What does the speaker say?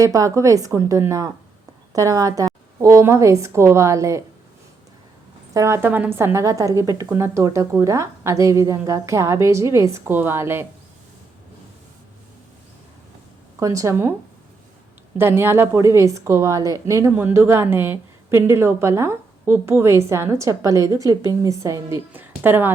కరివేపాకు వేసుకుంటున్నా. తర్వాత ఓమ వేసుకోవాలి. తర్వాత మనం సన్నగా తరిగి పెట్టుకున్న తోటకూర, అదేవిధంగా క్యాబేజీ వేసుకోవాలి. కొంచెము ధనియాల పొడి వేసుకోవాలి. నేను ముందుగానే పిండి లోపల ఉప్పు వేసాను, చెప్పలేదు, క్లిప్పింగ్ మిస్ అయింది. తర్వాత.